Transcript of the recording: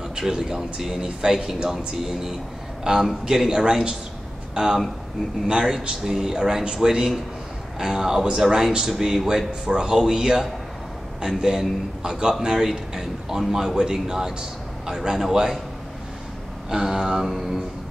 Not really going to uni, faking going to uni, getting arranged marriage, the arranged wedding. I was arranged to be wed for a whole year, and then I got married, and on my wedding night I ran away.